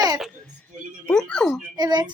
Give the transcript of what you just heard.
Bu mu? Evet.